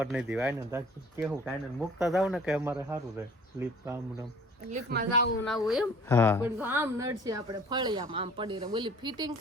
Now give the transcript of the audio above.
નહીં દેવાય ને કેવું કાંઈ મૂકતા જાવ ને કે અમારે સારું રહે લીપ આમ ને આમ. લિફ્ટમાં જાવું ને આવું એમ. હા. પણ જો આમ નડશે આપણે ફળિયામાં આમ પડી રહે ઓલી ફિટિંગ.